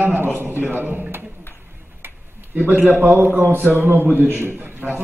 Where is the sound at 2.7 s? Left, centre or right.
Right.